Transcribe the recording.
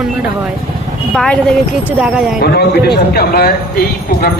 হয়, বাইরে থেকে কিছু দেখা যায় না। ধন্যবাদ বিডিও সাহেবকে। আমরা এই প্রোগ্রামটি।